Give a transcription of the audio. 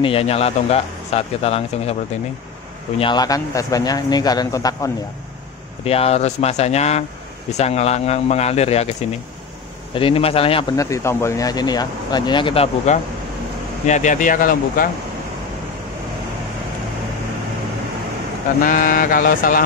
Ini ya nyala atau enggak saat kita langsung seperti ini. Tuh nyala kan testbenchnya, ini keadaan kontak on ya. Jadi arus masanya bisa mengalir ya ke sini. Jadi ini masalahnya benar di tombolnya sini ya. Selanjutnya kita buka. Ini hati-hati ya kalau buka, karena kalau salah